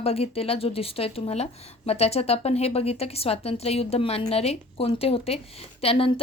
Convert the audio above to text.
बघितलेला जो दिसतोय तुम्हाला. मग त्याच्यात आपण हे बघितलं की स्वातंत्र्य युद्ध मांडणारे कोणते होते. त्यानंतर.